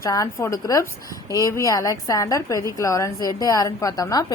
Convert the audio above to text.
Stafford Cripps, AV Alexander, Pethick Lawrence. Head யாருன்னு பார்த்தோம்னா